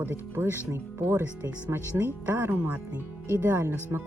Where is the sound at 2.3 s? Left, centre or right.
Right.